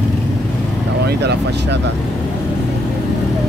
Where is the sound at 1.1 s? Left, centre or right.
Right.